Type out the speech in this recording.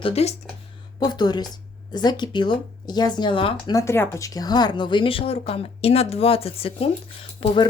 Методист, повторюсь, закипіло, я зняла на тряпочки, гарно вимішала руками і на 20 секунд повернула.